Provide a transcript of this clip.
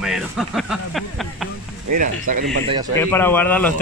Mira, sácale un pantallazo. Que para guardar los